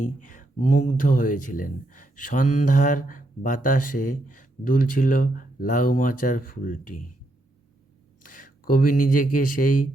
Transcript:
মুগ্ধ হয়েছিলেন। সন্ধ্যার বাতাসে দুলছিল লাউমাচার ফুলটি। কবি নিজেকে সেই।